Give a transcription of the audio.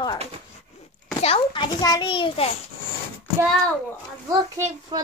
So I decided to use this. No, I'm looking for.